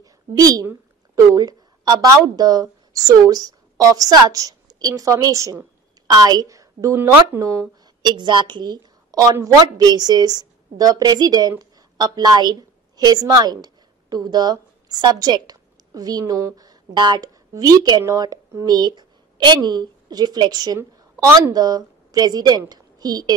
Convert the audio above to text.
been told about the source of such information. I do not know exactly on what basis the president applied his mind to the subject. We know that we cannot make any reflection on the president. He